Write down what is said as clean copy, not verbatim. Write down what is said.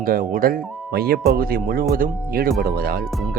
உங்கள் உடல் மையப்பகுதி முழுவதும் ஈடுபடுவதால்.